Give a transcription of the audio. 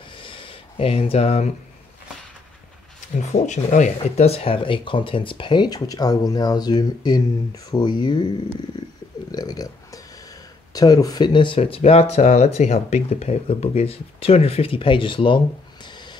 And unfortunately, oh yeah, it does have a contents page, which I will now zoom in for you. There we go. Total Fitness. So it's about, let's see how big the book is. 250 pages long.